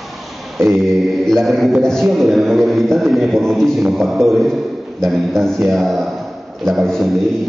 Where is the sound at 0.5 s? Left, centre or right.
Centre.